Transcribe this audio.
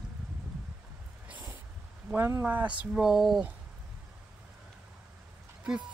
One last roll.